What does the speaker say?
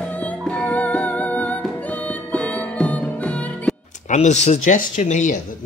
And the suggestion here that